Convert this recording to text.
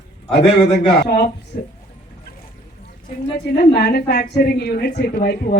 అదే విధంగా షాప్స్, చిన్న చిన్న మ్యానుఫ్యాక్చరింగ్ యూనిట్స్ ఇటువైపు.